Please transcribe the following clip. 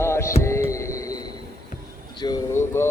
আসে। যৌবন।